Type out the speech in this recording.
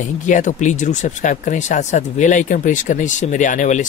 नहीं किया है तो प्लीज़ जरूर सब्सक्राइब करें, साथ साथ bell icon press करें, जिससे मेरे आने वाले।